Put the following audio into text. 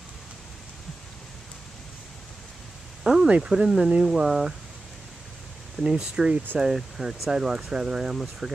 Oh, they put in the new streets, or sidewalks rather, I almost forgot.